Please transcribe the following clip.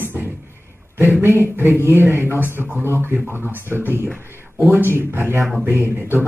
Per me preghiera è il nostro colloquio con nostro Dio. Oggi parliamo bene, domani.